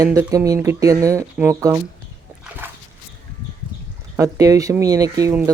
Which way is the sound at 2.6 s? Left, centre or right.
Centre.